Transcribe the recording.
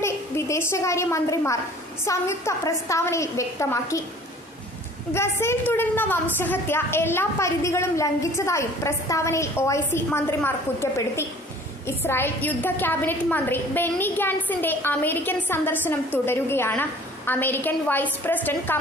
വിദേശകാര്യമന്ത്രിമാർ സംയുക്ത പ്രസ്താവനയിൽ വ്യക്തമാക്കി. ഗസയിൽ തുടരുന്ന വംശഹത്യ എല്ലാ പരിധികളും ലംഘിച്ചതായും പ്രസ്താവനയിൽ OIC മന്ത്രിമാർ കുറ്റപ്പെടുത്തി. ഇസ്രായേൽ യുദ്ധ ക്യാബിനറ്റ് മന്ത്രി ബെന്നി ഗാൻസിന്റെ അമേരിക്കൻ സന്ദർശനം തുടരുകയാണ്. American vice president